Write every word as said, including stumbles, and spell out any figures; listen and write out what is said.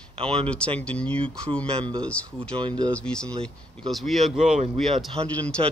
I wanted to thank the new crew members who joined us recently because we are growing. We are at one hundred thirty.